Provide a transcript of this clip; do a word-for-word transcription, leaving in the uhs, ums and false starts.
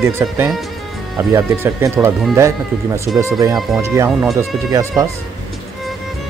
देख सकते हैं। अभी आप देख सकते हैं थोड़ा धुंध है क्योंकि मैं सुबह सुबह यहाँ पहुँच गया हूँ नौ दस बजे के आसपास।